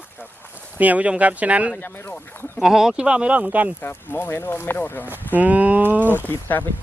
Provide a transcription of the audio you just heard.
ครับ เนี่ยผู้ชมครับฉะนั้น จะไม่รอด อ๋อคิดว่าไม่รอดเหมือนกัน ครับมองเห็นว่าไม่รอดครับ อ๋อ พอฉีดถ้า